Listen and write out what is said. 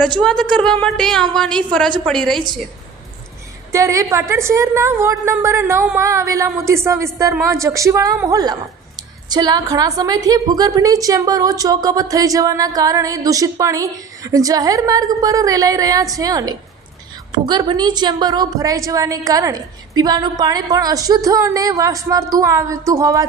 રજૂઆત કરવા માટે આવવાની ફરજ પડી રહી છે. ત્યારે પાટણ શહેરના વોર્ડ નંબર 9માં આવેલા મોતીસા વિસ્તારમાં જક્ષીવાળા મહોલ્લામાં છેલ્લા ઘણા સમયથી ભૂગર્ભની ચેમ્બરો ચોકઅપ થઈ જવાના કારણે દૂષિત પાણી જાહેર માર્ગ પર રેલાઈ રહ્યા છે અને ભૂગર્ભની ચેમ્બરો ભરાઈ જવાને કારણે પીવાનું પાણી પણ અશુદ્ધ અને વાસ મારતું આવતું હોવા.